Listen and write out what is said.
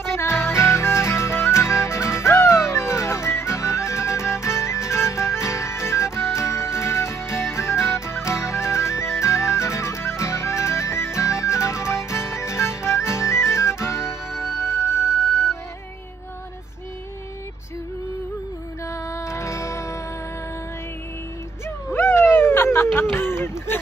Tonight? Where you gonna sleep tonight? Woo!